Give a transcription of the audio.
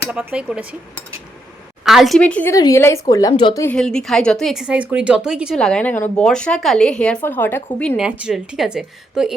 পাতলা পাতলাই করেছি। আলটিমেটলি যেটা রিয়েলাইজ করলাম, যতই হেলদি খাই, যতই এক্সারসাইজ করি, যতই কিছু লাগাই না কেন, বর্ষাকালে হেয়ার ফল হওয়াটা খুবই ন্যাচারাল, ঠিক আছে? তো।